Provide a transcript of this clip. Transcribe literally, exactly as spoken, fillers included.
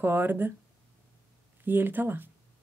Acorda e ele tá lá.